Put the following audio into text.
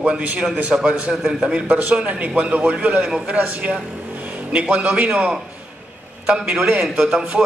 Cuando hicieron desaparecer 30.000 personas, ni cuando volvió la democracia, ni cuando vino tan virulento, tan fuerte.